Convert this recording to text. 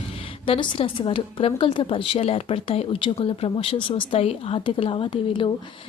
ధనుసు రాశి వారు ప్రముఖులతో పరిచయాలు ఏర్పడతాయి. ఉద్యోగంలో ప్రమోషన్స్ వస్తాయి. ఆర్థిక లావాదేవీలు